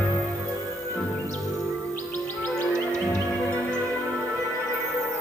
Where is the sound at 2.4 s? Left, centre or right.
Centre.